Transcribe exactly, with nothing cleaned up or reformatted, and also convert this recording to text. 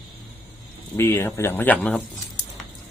บี้นะครับขยำขยำนะครับ